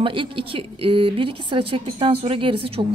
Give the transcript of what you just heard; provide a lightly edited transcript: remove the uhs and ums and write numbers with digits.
Ama ilk bir iki sıra çektikten sonra gerisi çok